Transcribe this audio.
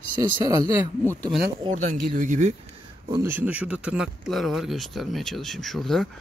Ses herhalde muhtemelen oradan geliyor gibi. Onun dışında şurada tırnaklar var. Göstermeye çalışayım şurada.